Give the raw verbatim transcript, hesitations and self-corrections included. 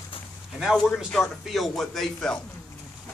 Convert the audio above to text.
And now we're gonna start to feel what they felt.